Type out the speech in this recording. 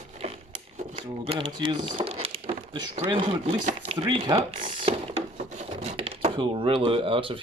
So we're going to have to use the strength of at least 3 cats to pull Rillo out of